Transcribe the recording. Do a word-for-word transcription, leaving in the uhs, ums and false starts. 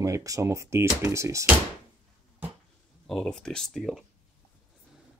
Make some of these pieces out of this steel.